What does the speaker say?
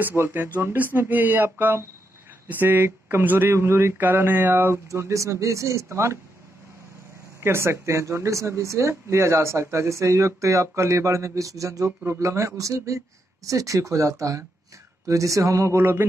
बोलते हैं। जॉन्डिस में भी ये आपका जैसे कमजोरी उमजोरी के कारण है या जॉन्डिस में भी इसे इस्तेमाल कर सकते हैं, जॉन्डिस में भी इसे लिया जा सकता है। जैसे युक्त आपका लीवर में भी सूजन जो प्रॉब्लम है उसे भी इसे ठीक हो जाता है। तो जैसे हीमोग्लोबिन।